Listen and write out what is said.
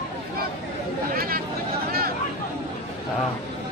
Ah.